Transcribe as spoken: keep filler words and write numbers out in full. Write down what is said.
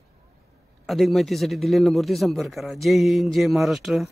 अधिक माहितीसाठी दिलेल्या नंबरवरती संपर्क करा. जय हिंद, जय महाराष्ट्र.